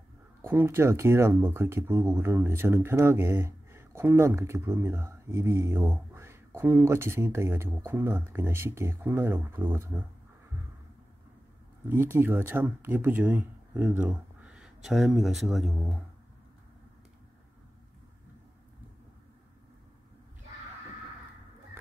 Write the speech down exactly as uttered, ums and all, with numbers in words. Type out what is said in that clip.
콩자 계란 뭐 그렇게 부르고 그러는데 저는 편하게 콩란 그렇게 부릅니다. 입이요 콩같이 생겼다 해가지고 콩란, 그냥 쉽게 콩란이라고 부르거든요. 이끼가 참 예쁘죠. 그래도 자연미가 있어가지고.